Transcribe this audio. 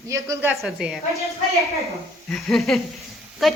एकच घासाचं आहे. कशाच खाल्ल्या काय तो?